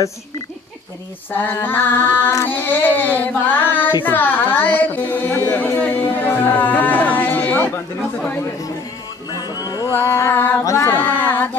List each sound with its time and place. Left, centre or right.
1.3 s child singing: left
4.0 s a woman's voice: left
9.3 s music: left
9.9 s child singing: left
10.6 s a capella: left
10.9 s female singing: left